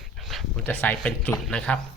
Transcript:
ผมจะใส่เป็นจุดนะครับ